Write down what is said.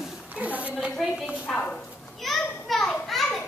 You're nothing but a great big coward. You're right. I'm a